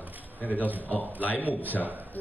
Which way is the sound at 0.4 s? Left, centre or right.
Left.